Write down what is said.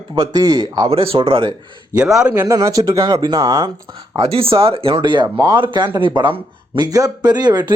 பற்றி அவரே சொல்கிறாரு. எல்லாரும் என்ன நினச்சிட்டு இருக்காங்க அப்படின்னா, அஜித் சார் என்னுடைய மார்க் ஆண்டனி படம் மிகப்பெரிய வெற்றி.